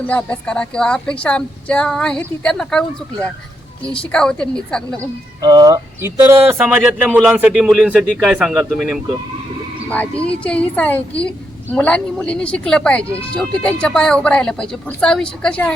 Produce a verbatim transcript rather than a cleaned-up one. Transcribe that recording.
तुम्ही अभ्यास करा किंवा अपेक्षा आमच्या आहे ती त्यांना कळून चुकल्या की शिकावं त्यांनी चांगलं म्हणून. अ, इतर समाजातल्या मुलांसाठी, मुलींसाठी काय सांगाल तुम्ही नेमकं? माझी इच्छा हीच आहे की मुलांनी मुलींनी शिकलं पाहिजे, शेवटी त्यांच्या पाया उभं राहिलं पाहिजे. पुढचं आयुष्य कसे आहे.